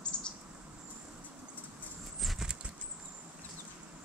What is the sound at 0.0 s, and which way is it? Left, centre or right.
Bird, centre.